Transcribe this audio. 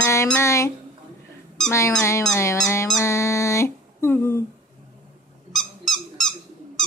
ไม่ไม่ ไม่ไม่ไม่ไม่ไม่